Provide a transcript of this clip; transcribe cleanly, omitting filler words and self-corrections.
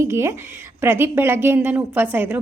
ಹೀಗೆ ಪ್ರದೀಪ್ ಬೆಳಗ್ಗೆಯಿಂದನೂ ಉಪವಾಸ ಇದ್ದರು.